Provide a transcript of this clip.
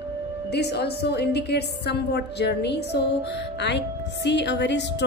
This also indicates somewhat journey. So I see a very strong.